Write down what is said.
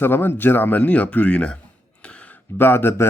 Rağmen cer amelini yapıyor yine. Ba'de.